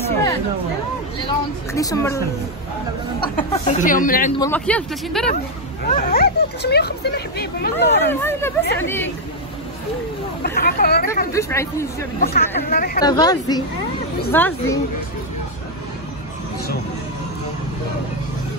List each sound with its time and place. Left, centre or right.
1.2 s a woman's voice: centre
4.4 s speech: centre
5.9 s speech: left
8.1 s a woman's voice: centre
10.4 s speech: left
11.3 s a woman's voice: centre
12.2 s speech: left
13.0 s a woman's voice: centre